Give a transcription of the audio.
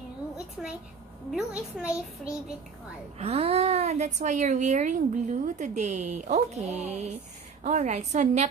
Blue is my favorite color. Ah, that's why you're wearing blue today. Okay. Yes. All right. So,